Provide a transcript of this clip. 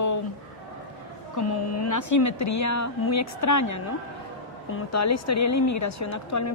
Como una simetría muy extraña, ¿no? Como toda la historia de la inmigración actual me